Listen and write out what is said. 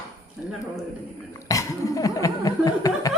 നല്ല റോള് കിട്ടും.